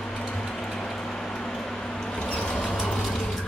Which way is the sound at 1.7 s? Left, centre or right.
Centre.